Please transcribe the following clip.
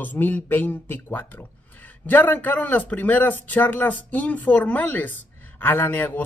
2024. Ya arrancaron las primeras charlas informales a la